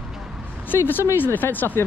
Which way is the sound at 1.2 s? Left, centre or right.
Left.